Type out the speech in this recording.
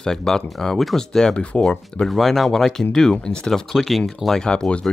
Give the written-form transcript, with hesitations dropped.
Effect button, which was there before, but right now what I can do, instead of clicking like HyperOS